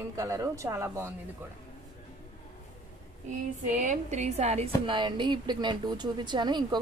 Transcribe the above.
Colour చాలా బాగుంది ఇది కూడా. ఈ సేమ్ 3 శారీస్ ఉన్నాయండి. ఇప్పుడు నేను 2 చూపించాను, ఇంకో.